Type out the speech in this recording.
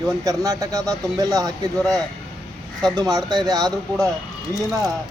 ಇವನ್ ಕರ್ನಾಟಕದ ತುಂಬೆಲ್ಲ ಹಕ್ಕಿ ಜ್ವರ ಸದ್ದು ಮಾಡ್ತಾ ಇದೆ. ಆದರೂ ಕೂಡ ಇಲ್ಲಿನ.